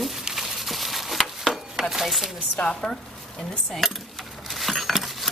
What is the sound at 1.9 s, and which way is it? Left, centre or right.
Speech, centre.